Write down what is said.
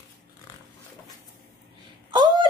Oh,